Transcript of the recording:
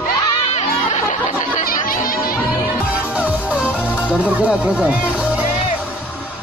Jangan bergerak, Reza.